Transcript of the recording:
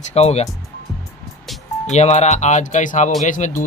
का हो गया। ये हमारा आज का हिसाब हो गया। इसमें दूध।